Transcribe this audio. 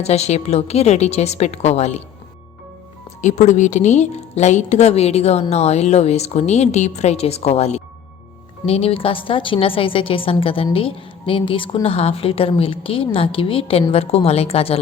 షేప్లోకి ready చేసి పెట్టుకోవాలి. ఇప్పుడు వీటిని లైట్గా వేడిగా ఉన్న ఆయిల్లో వేసుకుని డీప్ ఫ్రై చేసుకోవాలి. నేను ఇవి కాస్త చిన్న సైజే చేశాను కదండి. నేను తీసుకున్న హాఫ్ లీటర్ మిల్క్కి నాకు ఇవి 10 వరకు మలై కాజాలు.